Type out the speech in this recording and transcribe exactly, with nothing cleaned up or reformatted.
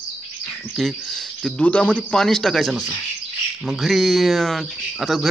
की ते दुधामध्ये पाणीच टाकायचं नसतं. मग घरी आता घर.